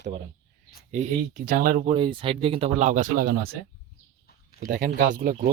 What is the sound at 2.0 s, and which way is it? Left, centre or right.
Speech, centre.